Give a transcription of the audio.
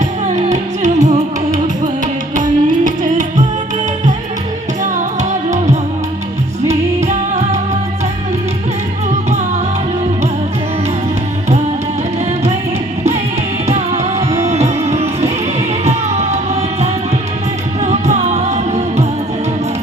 પંચમુખ પર કંચ પદ કંજારુણમ, શ્રી રામચંદ્ર કૃપાલુ ભજ મન હરન ભય દારુણમ, શ્રી રામચંદ્ર કૃપાલુ ભજ.